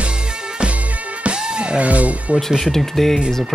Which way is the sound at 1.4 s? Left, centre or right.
Right.